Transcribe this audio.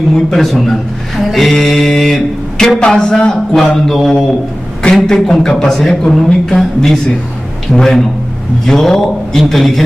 Muy personal. ¿Qué pasa cuando gente con capacidad económica dice, bueno, yo inteligencia